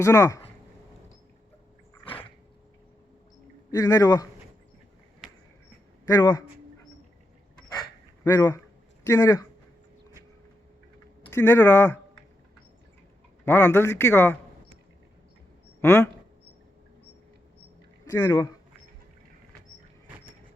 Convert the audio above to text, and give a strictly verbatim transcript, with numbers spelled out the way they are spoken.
동순아, 이리 내려와. 내려와. 내려와. 뛰내려. 뛰내려라. 말 안 들을기가. 어? 뛰내려와.